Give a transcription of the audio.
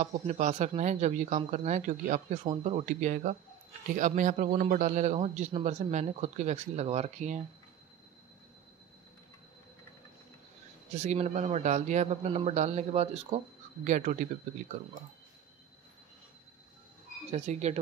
आपको अपने पास रखना है जब ये काम करना है, क्योंकि आपके फ़ोन पर OTP आएगा। ठीक है, अब मैं यहाँ पर वो नंबर डालने लगा हूँ जिस नंबर से मैंने खुद के वैक्सीन लगवा रखी है। जैसे कि मैंने अपना नंबर डाल दिया है, मैं अपना नंबर डालने के बाद इसको गेट OTP पे क्लिक करूँगा। जैसे कि गेट।